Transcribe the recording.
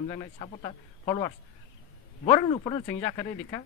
Hamjaknai supporter, followers. Borokni upor no chwng yakarwi rikha.